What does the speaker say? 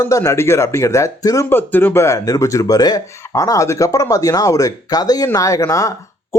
நடிகர் அப்படிங்கிறத திரும்ப திரும்ப நிரூபிச்சிருப்பாரு. ஆனால் அதுக்கப்புறம் பார்த்தீங்கன்னா அவர் கதையின் நாயகனா.